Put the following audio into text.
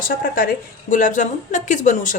अशा प्रकारे गुलाबजामुन नक्कीच बनवू शकता.